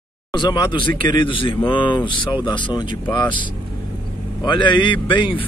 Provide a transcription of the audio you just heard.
Meus amados e queridos irmãos, saudação de paz. Olha aí, bem.